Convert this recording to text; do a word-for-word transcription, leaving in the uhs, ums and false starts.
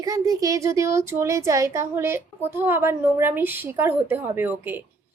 এখান থেকে যদি ও চলে যায় তাহলে কোথাও আবার নোংরামির শিকার হতে হবে ওকে।